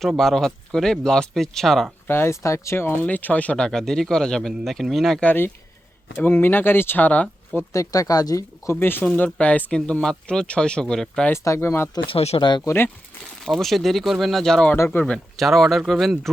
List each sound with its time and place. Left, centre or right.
0.0 s speech: centre
2.0 s speech: left
3.7 s speech: centre
5.2 s speech: left
7.7 s speech: left
8.7 s speech: left; by 11.3 s centre
11.3 s speech: left
12.0 s speech: left
12.6 s speech: left
13.4 s speech: centre